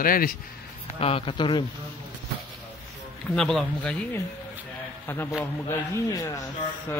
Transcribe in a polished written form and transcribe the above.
Понравились, которые... Она была в магазине. Она была в магазине с